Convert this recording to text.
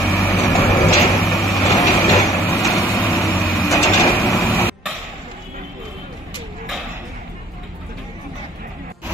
(no speech)